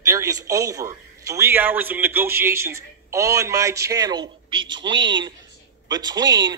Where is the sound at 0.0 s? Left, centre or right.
Centre.